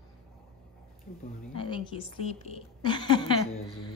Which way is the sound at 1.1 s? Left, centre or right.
Centre.